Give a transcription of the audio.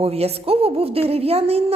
Обов'язково був дерев'яний.